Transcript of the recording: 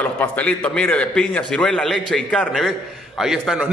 Los pastelitos, mire, de piña, ciruela, leche y carne, ¿ve? Ahí están los